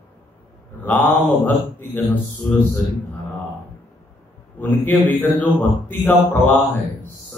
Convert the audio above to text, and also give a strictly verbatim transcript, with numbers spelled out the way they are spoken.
राम भक्ति जह सुर सरि धारा, उनके भीतर जो भक्ति का प्रवाह है।